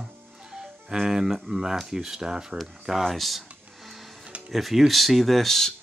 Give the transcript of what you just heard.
And Matthew Stafford. Guys, if you see this,